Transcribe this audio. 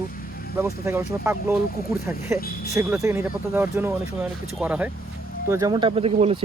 ব্যবস্থা থাকে, অনেক সময় পাগল কুকুর থাকে, সেগুলো থেকে নিরাপত্তা দেওয়ার জন্য অনেক সময় অনেক কিছু করা হয়। তো যেমনটা আপনাদেরকে বলেছি।